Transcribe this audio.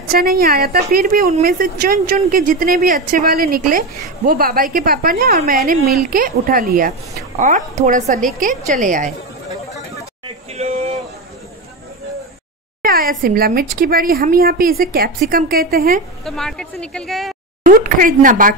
अच्छा नहीं आया था, फिर भी उनमें से चुन चुन के जितने भी अच्छे वाले निकले वो बाबाई के पापा ने और मैंने मिल के उठा लिया और थोड़ा सा लेके चले आए। आया शिमला मिर्च की बारी, हम यहाँ पे इसे कैप्सिकम कहते हैं। तो मार्केट से निकल गए। फ्रूट खरीदना बाकी।